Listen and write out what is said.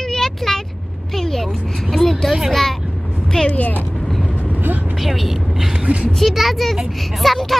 Period, like period. And it does like period. Period. She does it sometimes.